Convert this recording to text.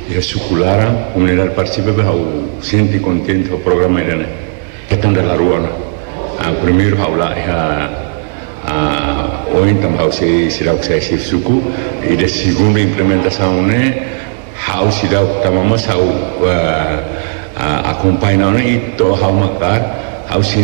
Iha suku laran, komunidade partisipa be ha'u sente kontente ho programa ida-ne'e. Hetan dala rua ona. Primeiru ha'u la iha oin tanba ha'u sei seidauk sai xefe suku. Ida segundu implementasaun ne'e, ha'u seidauk tama mas ha'u akompaña ona i to'o ha'u mak kaer, ha'u